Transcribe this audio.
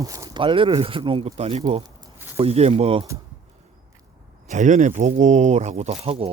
빨래를 널어놓은 것도 아니고 이게 뭐 자연의 보고라고도 하고.